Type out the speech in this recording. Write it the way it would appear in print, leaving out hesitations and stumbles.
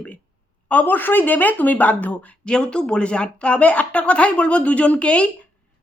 অবশ্যই দেবে, তুমি বাধ্য, যেহেতু বলেছে। আর তবে একটা কথাই বলবো দুজনকেই।